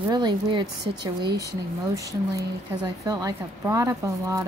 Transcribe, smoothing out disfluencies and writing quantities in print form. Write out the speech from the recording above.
Really weird situation emotionally because I felt like I brought up a lot